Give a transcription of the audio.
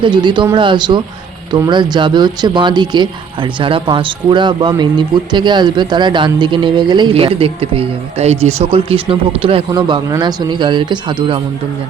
যদি তোমরা আসো, তোমরা যাবে হচ্ছে বাঁ দিকে, আর যারা পাঁশকুড়া বা মেদিনীপুর থেকে আসবে তারা ডান দিকে নেমে গেলেই গেট দেখতে পেয়ে যাবে। তাই যে সকল কৃষ্ণ ভক্তরা এখনও বাগনান আসেনি তাদেরকে সাদর আমন্ত্রণ জানাই।